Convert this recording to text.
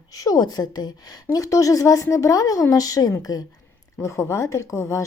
Що це ти? Ніхто ж із вас не брав його машинки? Вихователька уважно.